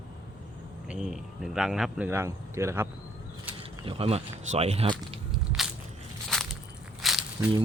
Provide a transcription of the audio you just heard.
นี่หนึ่งรังนะครับหนึ่งรังเจอแล้วครับ เดี๋ยวค่อยมาสอยนะครับ มี